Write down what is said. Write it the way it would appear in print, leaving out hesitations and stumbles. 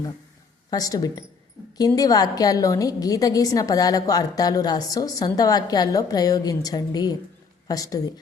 First bit, కింది వాక్యాల్లోని గీత గీసిన పదాలకు అర్థాలు రాస్తూ సొంత వాక్యాల్లో ప్రయోగించండి. ఫస్ట్ది.